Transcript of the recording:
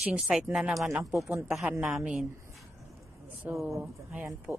Fishing site na naman ang pupuntahan namin. So, ayan po.